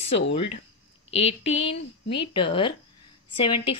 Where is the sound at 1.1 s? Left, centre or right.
Left.